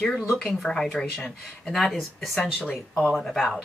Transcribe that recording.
You're looking for hydration, and that is essentially all I'm about.